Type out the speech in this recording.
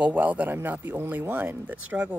Well that I'm not the only one that struggles.